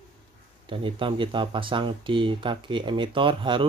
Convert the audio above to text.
Dan hitam kita pasang di kaki emitor.